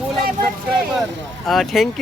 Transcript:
Thank.